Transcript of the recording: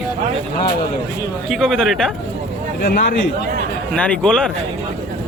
কি কবিতর এটা? এটা নারী। নারী গোলার।